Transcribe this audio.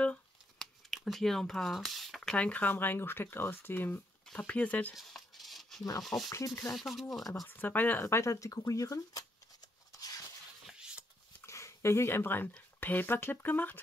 Und hier noch ein paar Kleinkram reingesteckt aus dem Papierset, die man auch aufkleben kann einfach nur. Einfach weiter dekorieren. Ja, hier habe ich einfach einen Paperclip gemacht.